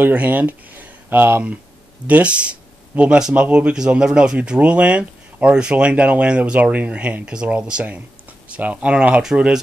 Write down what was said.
Your hand. This will mess them up a little bit because they'll never know if you drew a land or if you're laying down a land that was already in your hand, because they're all the same. So I don't know how true it is.